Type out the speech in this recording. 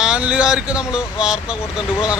ചാനലുകാർക്ക് നമ്മൾ വാർത്ത കൊടുത്തിട്ടുണ്ട്. ഇവിടെ.